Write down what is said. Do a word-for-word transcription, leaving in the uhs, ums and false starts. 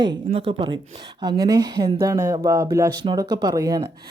എന്നൊക്കെ പറയും. അങ്ങനെ എന്താണ് അഭിലാഷിനോടൊക്കെ പറയാണ്.